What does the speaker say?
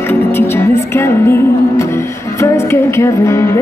The teacher, Miss Kelly. First came Kevin.